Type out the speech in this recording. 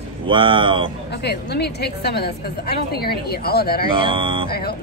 Wow. Okay, let me take some of this because I don't think you're going to eat all of that, are you? I hope.